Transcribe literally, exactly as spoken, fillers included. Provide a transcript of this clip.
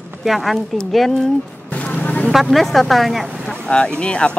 Yang antigen empat belas totalnya. Uh, ini apa?